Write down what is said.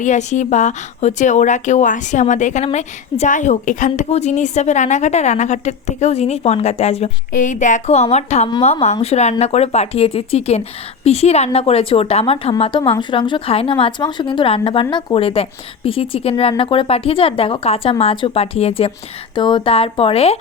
আসি বা হচ্ছে ওরা কেউ আসে আমাদের এখানে, মানে যাই হোক এখান থেকেও জিনিস যাবে রানাঘাটে, রানাঘাটের থেকেও জিনিস বনগাঁতে আসবে। এই দেখো আমার ঠাম্মা মাংস রান্না করে পাঠিয়েছে, চিকেন। পিসি রান্না করেছে ওটা। আমার ঠাম্মা তো মাংস টাংস খায় না, মাছ মাংস, কিন্তু রান্না বান্না করে দেয়। পিসি চিকেন রান্না করে পাঠিয়েছে, আর দেখো কাঁচা মাছও পাঠিয়েছে। তো তারপরে।